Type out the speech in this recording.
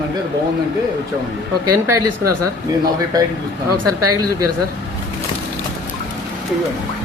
అంటే అది బాగుందంటే వచ్చామండి. ఓకే, ఎన్ని ప్యాకెట్లు తీసుకున్నారు సార్? నేను 40 ప్యాకెట్లు చూస్తాను. ఒకసారి ప్యాకెట్లు చూపారు సార్. ఇదిగోండి.